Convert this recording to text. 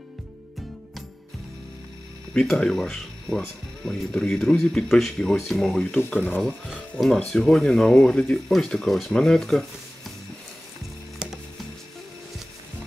Вітаю вас, мої дорогі друзі, підписчики, гості мого YouTube каналу. У нас сьогодні на огляді ось така ось монетка.